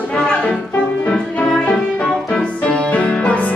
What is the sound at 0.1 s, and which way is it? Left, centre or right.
Music, centre.